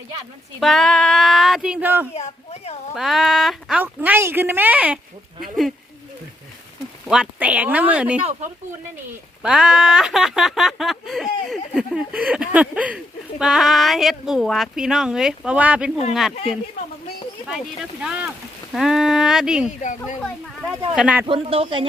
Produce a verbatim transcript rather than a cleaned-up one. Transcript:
ปลาทิ้งโท ปลาเอาไงขึ้นนะแม่ วัดแตกนะมือนี่ เจ้าพร้อมปูนนั่นนี่ ปลา ปลาเฮ็ดบวกพี่น้องเอ้ยเพราะว่าเป็นผู้งัดขึ้น ไปดีเด้อพี่น้อง อ่าดิ่ง ขนาดพ้นโต๊ะกัน